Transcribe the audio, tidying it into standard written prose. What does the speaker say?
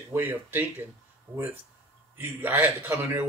Way of thinking with you. I had to come in there.